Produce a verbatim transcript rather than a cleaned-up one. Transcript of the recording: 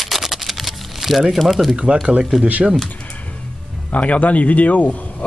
Puis Alain, comment t'as découvert Collect Edition? En regardant les vidéos.